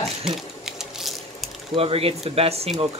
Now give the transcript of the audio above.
Whoever gets the best single